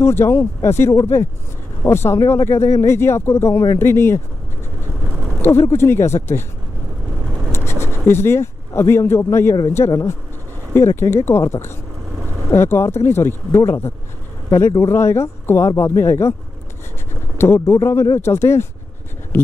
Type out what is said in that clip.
दूर जाऊं ऐसी रोड पे और सामने वाला कह देंगे नहीं जी आपको तो गांव में एंट्री नहीं है, तो फिर कुछ नहीं कह सकते। इसलिए अभी हम जो अपना ये एडवेंचर है ना, ये रखेंगे कुआर तक, कुआर तक नहीं सॉरी डोडरा तक। पहले डोडरा आएगा, कुआर बाद में आएगा। तो डोडरा में चलते हैं।